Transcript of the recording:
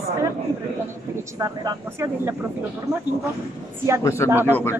Esperti praticamente che ci parleranno sia del profilo normativo sia della Questo è il motivo per